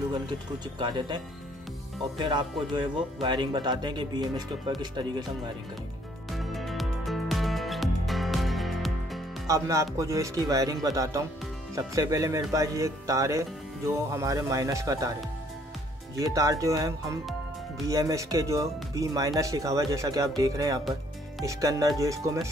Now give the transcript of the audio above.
Glue gun के through चिपका देते हैं और फिर आपको जो है वो वायरिंग बताते हैं कि BMS के ऊपर किस तरीके से हम वायरिंग करेंगे। अब मैं आपको जो इसकी वायरिंग बताता हूँ। सबसे पहले मेरे पास ये एक तार है जो हमारे माइनस का तार है। ये तार जो है हम BMS के जो B- लिखा हुआ है जैसा कि आप देख रहे हैं यहाँ पर, इसके अंदर जो इसको मैं